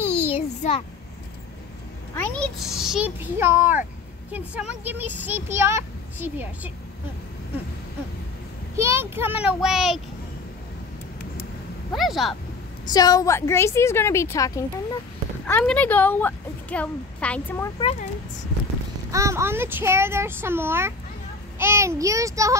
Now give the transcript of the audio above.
I need CPR. Can someone give me CPR? CPR. He ain't coming awake. What is up? So what Gracie's going to be talking, and I'm going to go find some more friends. On the chair there's some more. And use the